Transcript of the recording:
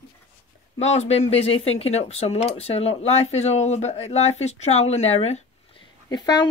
Mark's been busy thinking up some looks, so look, life is all about, life is trial and error. He found